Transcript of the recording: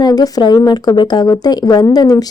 Fry ಮಾಡ್ಕೋಬೇಕಾಗುತ್ತೆ. ಒಂದು ನಿಮಿಷ.